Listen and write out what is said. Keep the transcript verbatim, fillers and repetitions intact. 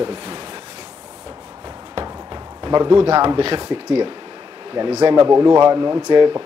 فيها. مردودها عم بخف كتير، يعني زي ما بقولوها انه انت.